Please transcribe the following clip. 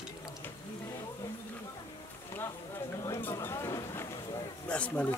بس مالي.